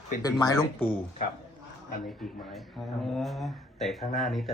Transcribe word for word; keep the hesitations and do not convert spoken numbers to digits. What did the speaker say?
เป็นไม้หลวงปู่ ครับ อันนี้ปีกไม้ อ๋อ แต่ข้างหน้านี้จะ